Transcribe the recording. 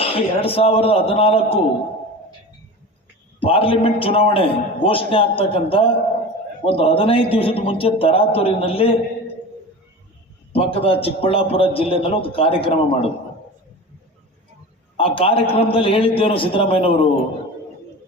2014 parliament ಚುನಾವಣೆ ಘೋಷಣೆ ಆಗ್ತಕ್ಕಂಥ ಒಂದು 15 ದಿವಸದ ಮುಂಚೆ ತರಾತುರಿನಲ್ಲಿ ಪಕ್ಕದ ಚಿಕ್ಕಬಳ್ಳಾಪುರ ಜಿಲ್ಲೆನಲ್ಲಿ ಒಂದು ಕಾರ್ಯಕ್ರಮ ಮಾಡಿದ್ರು. ಆ ಕಾರ್ಯಕ್ರಮದಲ್ಲಿ ಹೇಳಿದ್ದೇನು ಸಿದ್ದರಾಮಯ್ಯನವರು?